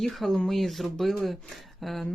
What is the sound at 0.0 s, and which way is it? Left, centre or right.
Speech, centre.